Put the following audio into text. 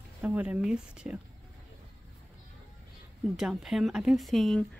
than what I'm used to. Dump him. I've been seeing